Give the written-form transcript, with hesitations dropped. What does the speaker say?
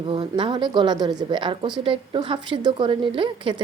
না হলে গলা ধরে যাবে। আর কচুটা একটু হাফ সিদ্ধ করে নিলে খেতে।